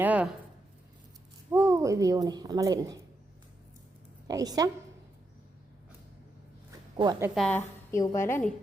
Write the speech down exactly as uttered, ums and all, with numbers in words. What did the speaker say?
เด้อ โอ้ยวิวนี่เอามาเล่น จะอีสัง กวดตะกาปิวไปแล้วนี่